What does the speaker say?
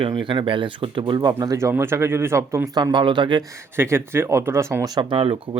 আমি এখানে ব্যালেন্স করতে বলবো। আপনাদের জন্মছকে যদি সপ্তম স্থান ভালো থাকে সেক্ষেত্রে অতটা সমস্যা আপনারা লক্ষ্য।